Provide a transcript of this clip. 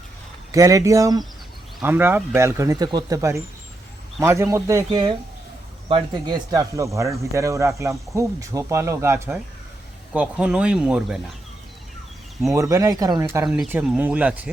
Caladium আমরা ব্যালকনিতে করতে পারি। মাঝে মধ্যে একে বাড়িতে গেস্ট আসলো, ঘরের ভিতরেও রাখলাম। খুব ঝোপালো গাছ হয়, কখনোই মরবে না। মরবে না এই কারণে, কারণ নিচে মূল আছে।